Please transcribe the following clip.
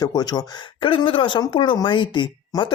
શકો છો. ખેડૂત મિત્રો, આ સંપૂર્ણ માહિતી માત્ર.